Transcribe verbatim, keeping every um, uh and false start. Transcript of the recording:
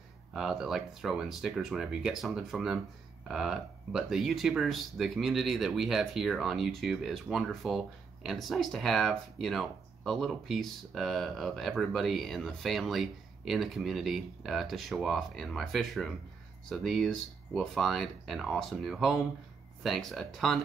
uh, that like to throw in stickers whenever you get something from them. Uh, but the YouTubers, the community that we have here on YouTube is wonderful, and it's nice to have, you know, a little piece uh, of everybody in the family, in the community, uh, to show off in my fish room. So these will find an awesome new home. Thanks a ton.